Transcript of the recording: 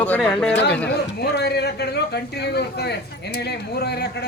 ಮೂರು ವೈರ್ ಇರೋ ಕಡೆ ಕಂಟಿನ್ಯೂ ಇರ್ತವೆ. ಏನ್ ಹೇಳಿ, ಮೂರು ವೈರ್ ಇರೋ ಕಡೆ.